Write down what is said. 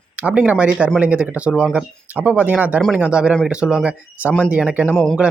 அப்படிங்கிற மாதிரி தர்மலிங்கத்துக்கிட்ட சொல்லுவாங்க. அப்போ பார்த்தீங்கன்னா தர்மலிங்கம் வந்து அபிராமி கிட்ட சொல்லுவாங்க, சம்மந்தி எனக்கு என்னமோ உங்களை